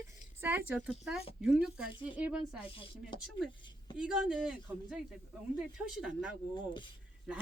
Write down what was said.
사이즈 어떻다? 66까지 1번 사이즈 하시면 충분히. 이거는 검정이 때문에 엉덩이 표시도 안 나고.